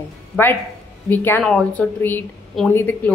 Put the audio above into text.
But we can also treat only the